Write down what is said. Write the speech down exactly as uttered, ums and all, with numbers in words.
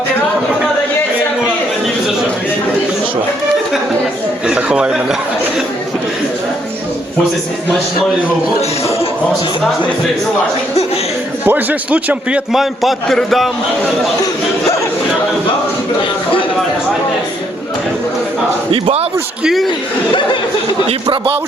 Оператору надається приз. Що? Заховай мене. После смачного його конкурсу вам ще смачний приз. Пользуясь случаем, привет маме, папе передам. И бабушке, и прабабушке.